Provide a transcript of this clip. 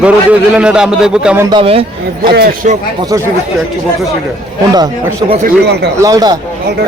গরু দিয়ে দিলেন, এটা আমরা দেখবো কেমন দামে। 185 দিচ্ছে, 185। কোনটা? 185 লালটা। লালটা।